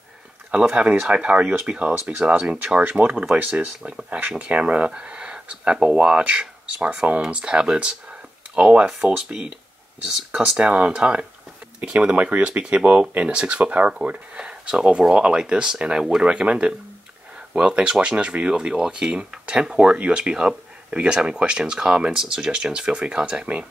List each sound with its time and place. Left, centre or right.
0.5 s speech: right
1.4 s speech: right
1.7 s speech: right
10.6 s speech: right
12.2 s speech: right